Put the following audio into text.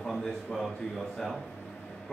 From this world to yourself.